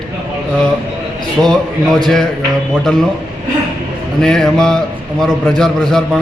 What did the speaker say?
100નો છે બોટલનો અને એમાં અમારો પ્રચાર પ્રસાર પણ.